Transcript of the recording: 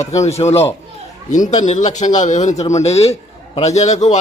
పథకం విషయంలో ఇంత నిర్లక్ష్యంగా వ్యవహరించడం అనేది ప్రజలకు.